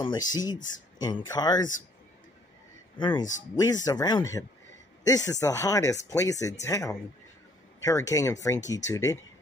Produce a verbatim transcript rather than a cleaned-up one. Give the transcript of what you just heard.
On the sheets and cars whizzed around him. This is the hottest place in town, Hurricane and Frankie tooted.